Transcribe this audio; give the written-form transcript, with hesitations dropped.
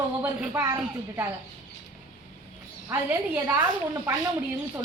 ஒவ்வொரு குரூப்பாக ஆரம்பிச்சு விட்டுட்டாங்க. அதுலேருந்து ஏதாவது ஒன்று பண்ண முடியும்னு சொல்லி.